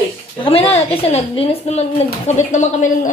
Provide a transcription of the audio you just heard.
Kami na, kasi naglinis naman, nagkabit naman kami ng.